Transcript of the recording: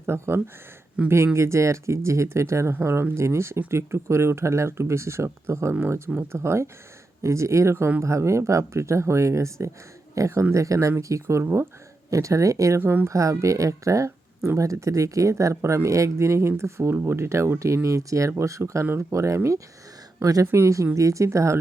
তখন ভেঙে যায় আর কি। যেহেতু এটা নরম জিনিস, একটু একটু করে উঠালে আর একটু বেশি শক্ত হয়, মজবুত হয়। এই যে এরকমভাবে পাপড়িটা হয়ে গেছে। এখন দেখেন আমি কি করব, এটারে এরকমভাবে একটা বাটিতে রেখে তারপর আমি একদিনে কিন্তু ফুল বডিটা উঠিয়ে নিয়েছি। এরপর শুকানোর পরে আমি ওইটা ফিনিশিং দিয়েছি, তাহলে।